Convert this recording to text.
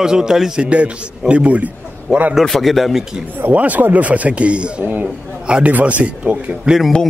Ozotali, c'est Deps Deboli. Wana Adolphe akeda mikili. Wana sikoyo Adolphe asakei adevancé. Leli mbongo.